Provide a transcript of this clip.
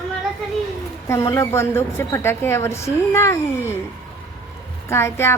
त्यामुळं बंदूकचे फटाके यावर्षी नाही. काय ते.